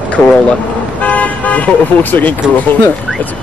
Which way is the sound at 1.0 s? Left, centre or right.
Left.